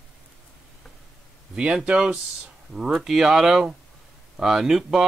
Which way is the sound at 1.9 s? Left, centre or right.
Right.